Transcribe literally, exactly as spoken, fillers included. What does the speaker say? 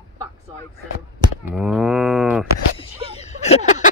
Backside, so. Mm.